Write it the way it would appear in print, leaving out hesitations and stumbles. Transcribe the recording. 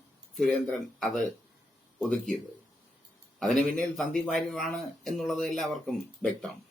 സുരേന്ദ്രൻ അത് ഒതുക്കിയത്. അതിന് പിന്നിൽ സന്ദീപ് വാര്യറാണ് എന്നുള്ളത് എല്ലാവർക്കും വ്യക്തം.